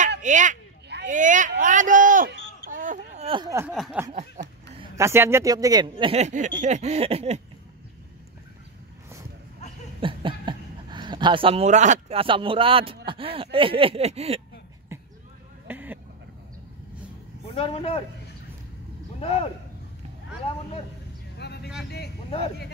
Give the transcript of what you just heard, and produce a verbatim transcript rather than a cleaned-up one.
Iya. Iya, waduh. Kasihannya tiupnya, Gin. Asam urat, asam urat. Mundur, mundur. Mundur. Bola mundur. Mundur.